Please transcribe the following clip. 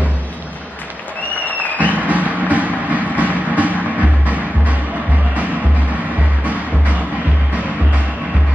(no speech)